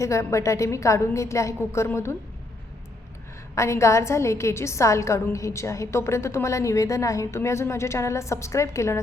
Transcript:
बटाटे मी काढून घेतले आहे कुकरमधून आणि गार झाले की याची साल काढून घ्यायची आहे. तोपर्यंत तुम्हाला निवेदन आहे, तुम्ही अजून माझ्या चॅनलला सबस्क्राईब केलं.